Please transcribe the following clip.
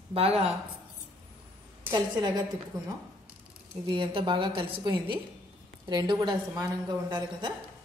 బాగా కలిసేలాగా తిప్పుకుందాం. ఇది ఎంత బాగా కలిసిపోయింది. రెండు కూడా సమానంగా ఉండాలి కదా.